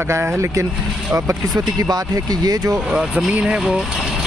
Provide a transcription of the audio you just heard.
लगाया है, लेकिन बदकिस्मती की बात है कि ये जो ज़मीन है वो।